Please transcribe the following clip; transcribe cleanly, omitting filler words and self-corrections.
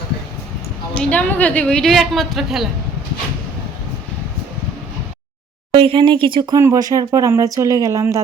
এটা মুখে দিব, এটাই একমাত্র খেলা। তো এখানে কিছুক্ষণ বসার পর আমরা চলে গেলাম।